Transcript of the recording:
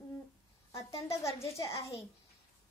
अत्यंत गरजेचे आहे.